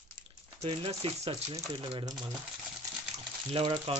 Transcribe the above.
So ఇందులో 6 వచ్చినాయి. So ఇట్లా పెడదాం మళ్ళీ. ఇలా కూడా.